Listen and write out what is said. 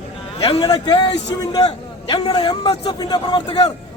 ഞങ്ങളുടെ KSUവിന്റെ, ഞങ്ങളുടെ MSFന്റെ പ്രവർത്തകർ.